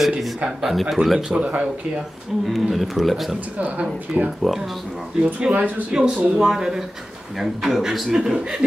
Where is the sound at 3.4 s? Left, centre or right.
Right.